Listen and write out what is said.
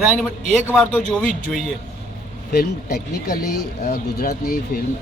પણ એક વાર તો જોવી જ જોઈએ. ફિલ્મ ટેકનિકલી ગુજરાતની ફિલ્મ.